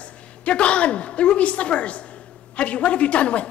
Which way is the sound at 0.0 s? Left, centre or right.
Left.